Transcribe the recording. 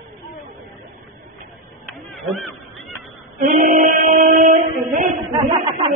And that's